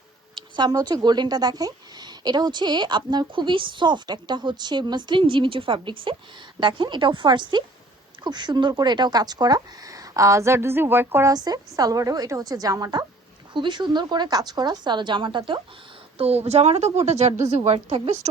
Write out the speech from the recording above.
So আমরা হচ্ছে গোল্ডেনটা দেখাই। এটা হচ্ছে আপনার খুবই সফট একটা হচ্ছে মসলিন জিমিচু ফ্যাব্রিক্সে। দেখেন, এটাও ফার্সি, খুব সুন্দর করে এটাও কাজ করা, জারদোজি ওয়ার্ক করা আছে সালোয়ারেও। এটা হচ্ছে জামাটা, খুবই সুন্দর করে কাজ করা জামাটাতেও। তো জামাটা তো পুরোটা জারদোজি ওয়ার্ক থাকবে।